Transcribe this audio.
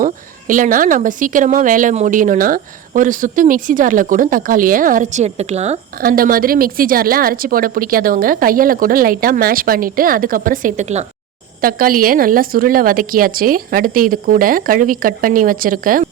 இல்லைனா நம்ம சீக்கிரமாக வேலை முடியணும்னா ஒரு சுத்து மிக்சி ஜாரில் கூட தக்காளியை அரைச்சி எடுத்துக்கலாம். அந்த மாதிரி மிக்சி ஜாரில் அரைச்சி போட பிடிக்காதவங்க கையால் கூட லைட்டாக மேஷ் பண்ணிவிட்டு அதுக்கப்புறம் சேர்த்துக்கலாம். தக்காளியை நல்லா சுருளை வதக்கியாச்சு. அடுத்து இது கூட கழுவி கட் பண்ணி வச்சுருக்க.